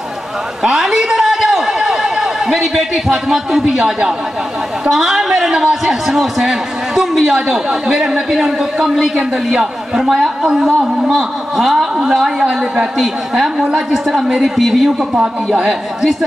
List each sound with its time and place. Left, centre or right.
0.6 s a sound: centre
4.8 s a man's voice: centre
15.1 s speech: right
16.0 s a man's voice: centre